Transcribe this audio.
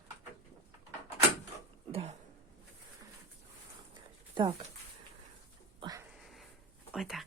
Да. Так. Отак.